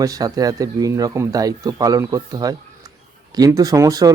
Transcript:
সাথে সাথে বিভিন্ন রকম দায়িত্ব পালন করতে হয়। কিন্তু সমস্যা।